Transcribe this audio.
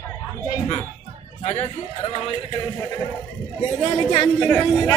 Saja sih, ada namanya.